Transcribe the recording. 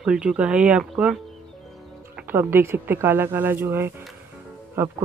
खुल चुका है ये आपका। तो आप देख सकते हैं काला काला जो है आपको।